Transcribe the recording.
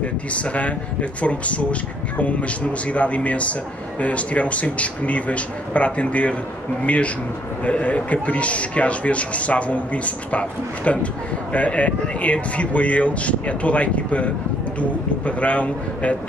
Tisserand, que foram pessoas que com uma generosidade imensa estiveram sempre disponíveis para atender mesmo caprichos que às vezes roçavam o insuportável. Portanto, é devido a eles, é toda a equipa do Padrão, a